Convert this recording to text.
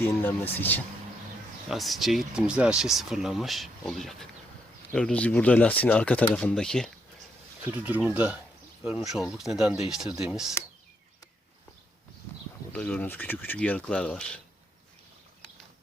Yenilenmesi için. Lastikçiye gittiğimizde her şey sıfırlanmış olacak. Gördüğünüz gibi burada lastiğin arka tarafındaki kötü durumu da görmüş olduk. Neden değiştirdiğimiz. Burada gördüğünüz küçük küçük yarıklar var.